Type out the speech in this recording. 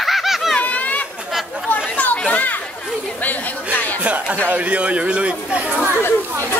ฝนตกอ่ะ เอาวิดีโออยู่ไม่รู้อีก